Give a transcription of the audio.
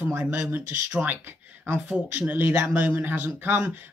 For my moment to strike. Unfortunately, that moment hasn't come.